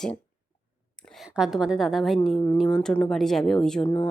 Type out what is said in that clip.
কারণ তোমাদের দাদাভাই নিমন্ত্রণ বাড়ি যাবে, ওই জন্য।